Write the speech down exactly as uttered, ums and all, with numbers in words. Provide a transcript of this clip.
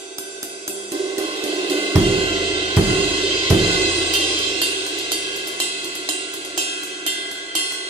(no speech)